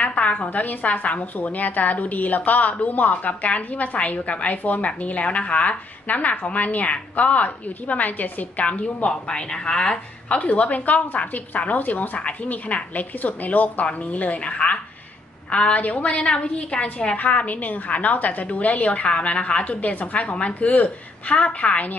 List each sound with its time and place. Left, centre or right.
0.0 s a woman's voice: left
9.1 s speech: centre
10.2 s a woman's voice: left